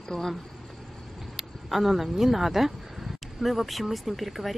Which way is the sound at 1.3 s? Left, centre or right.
Centre.